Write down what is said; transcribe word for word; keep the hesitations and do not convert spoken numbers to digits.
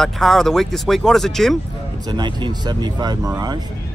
Car of the week this week. What is it, Jim? It's a nineteen seventy-five Mirage.